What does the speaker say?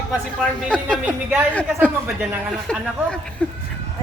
Pa si Farmbili namimigay. Kasama ba dyan ang anak ko?